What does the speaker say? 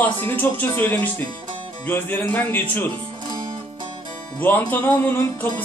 Bahsini çokça söylemiştik. Gözlerinden geçiyoruz. Guantanamo'nun kapısı.